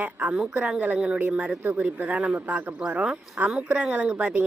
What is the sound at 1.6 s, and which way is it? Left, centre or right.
Speech, right.